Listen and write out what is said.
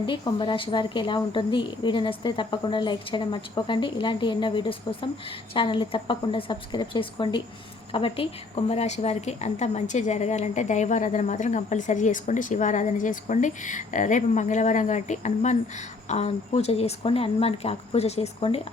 కుంభరాశి వారికి ఎలా ఉంటుంది? వీడియో నచ్చితే తప్పకుండా లైక్ చేయడం మర్చిపోకండి. ఇలాంటి ఎన్నో వీడియోస్ కోసం ఛానల్ని తప్పకుండా సబ్స్క్రైబ్ చేసుకోండి. కాబట్టి కుంభరాశి వారికి అంత మంచి జరగాలంటే దైవారాధన మాత్రం కంపల్సరీ చేసుకోండి, శివారాధన చేసుకోండి. రేపు మంగళవారం కాబట్టి హనుమాన్ పూజ చేసుకోండి, హనుమాన్కి ఆకు పూజ చేసుకోండి.